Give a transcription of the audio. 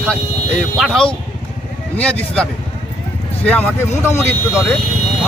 এই পাঠাও নিয়ে দিছে তাদের, সে আমাকে মোটামুটি একটু দরে।